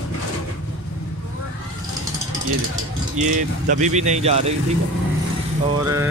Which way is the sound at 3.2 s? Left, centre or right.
Right.